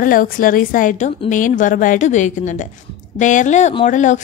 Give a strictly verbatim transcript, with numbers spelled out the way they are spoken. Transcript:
Auxiliaries ആയിട്ടും main വെർബായിട്ടും ഉപയോഗിക്കുന്നുണ്ട്. ഡെയറിൽ model.